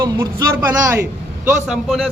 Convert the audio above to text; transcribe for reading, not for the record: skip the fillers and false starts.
मुजोरपणा आहे तो संपवण्यास.